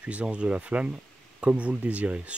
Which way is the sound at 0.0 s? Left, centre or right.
Right.